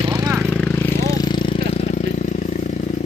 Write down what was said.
Oo nga. Oo.